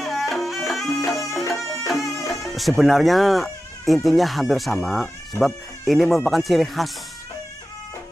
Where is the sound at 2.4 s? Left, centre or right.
Centre.